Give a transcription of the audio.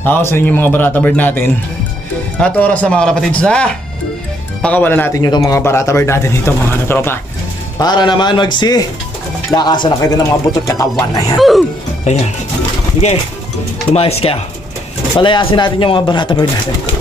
Ako sa inyo mga barata bird natin. At oras na mga kalapatids na pakawala natin yung mga barata bird natin dito mga tropa. Para naman magsi lakasan na kita ng mga butot katawan na yan. Ayan. Sige, lumayas ka. Palayasin natin yung mga barata bird natin.